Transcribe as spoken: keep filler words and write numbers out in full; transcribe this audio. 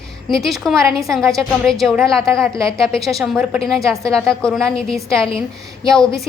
नितीश कुमारांनी संघाच्या कमरेत जेवढ्या लाथा घातल्या आहेत, त्यापेक्षा शंभर पटीनं जास्त लाथा करुणानिधी स्टॅलिन या ओबीसी.